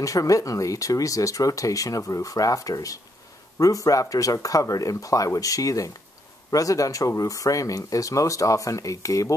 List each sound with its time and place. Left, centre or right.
0.0 s speech: left